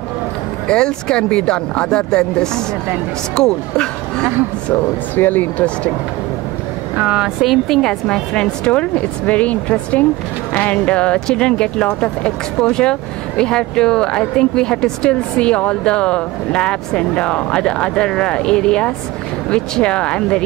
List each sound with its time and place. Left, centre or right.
0.7 s speech: centre
4.7 s speech: left
7.0 s a woman's voice: centre
7.4 s speech: centre